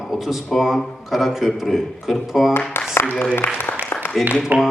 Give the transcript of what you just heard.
30 puan, Karaköprü 40 puan, Siverek 50 puan.